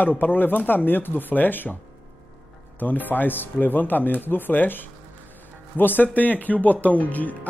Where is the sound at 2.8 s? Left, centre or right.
Left.